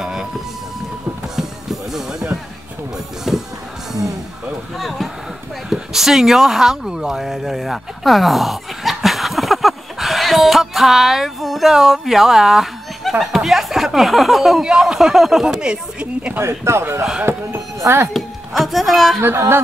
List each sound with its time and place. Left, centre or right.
0.0 s a sound: centre
1.3 s music: centre
3.3 s music: centre
4.7 s speech: centre
16.3 s speech: right
18.1 s speech: centre
19.2 s speech: right